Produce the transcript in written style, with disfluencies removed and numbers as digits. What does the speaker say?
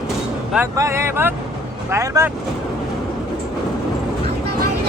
बघ बघ, ए बघ, बाहेर बघ.